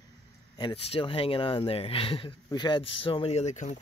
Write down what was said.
And it's still hanging on there. We've had so many other kumquats.